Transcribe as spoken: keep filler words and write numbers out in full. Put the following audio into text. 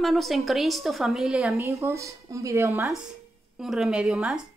Hermanos en Cristo, familia y amigos, un video más, un remedio más.